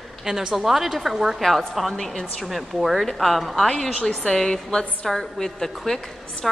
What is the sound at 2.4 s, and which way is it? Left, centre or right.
Speech, centre.